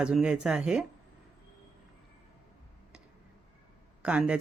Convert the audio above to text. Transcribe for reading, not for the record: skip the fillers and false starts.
भाजून घ्यायचा आहे. कांद्याचा.